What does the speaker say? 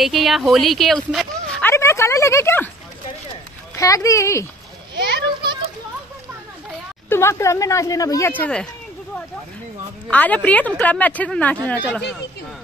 देखिए यहाँ होली के उसमें, अरे मेरा कलर ले गए क्या, फेंक दी यही। तुम वहाँ क्लब में नाच लेना भैया अच्छे से। आजा प्रिया, तुम क्लब में अच्छे से नाच लेना। चलो।